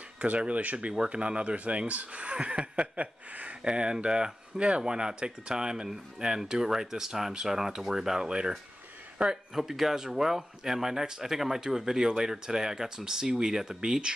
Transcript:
because I really should be working on other things. And yeah, why not take the time and do it right this time so I don't have to worry about it later. All right, hope you guys are well. And my next, I think I might do a video later today. I got some seaweed at the beach.